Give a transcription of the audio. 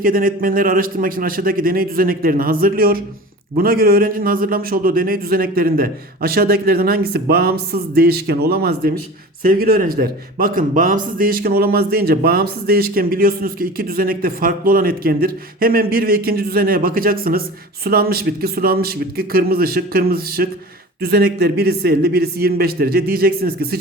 Eden etmenleri araştırmak için aşağıdaki deney düzeneklerini hazırlıyor. Buna göre öğrencinin hazırlamış olduğu deney düzeneklerinde aşağıdakilerden hangisi bağımsız değişken olamaz demiş. Sevgili öğrenciler, bakın bağımsız değişken olamaz deyince bağımsız değişken biliyorsunuz ki iki düzenekte farklı olan etkendir. Hemen bir ve ikinci düzeneğe bakacaksınız. Sulanmış bitki, sulanmış bitki, kırmızı ışık, kırmızı ışık. Düzenekler birisi 50, birisi 25 derece. Diyeceksiniz ki